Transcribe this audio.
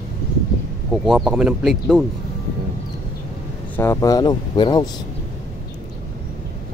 Kukuha pa kami ng plate doon sa warehouse.